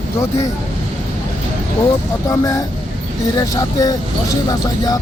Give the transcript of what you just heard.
যদি ও প্রথমে তীরের সাথে রশি বাঁচাইয়া।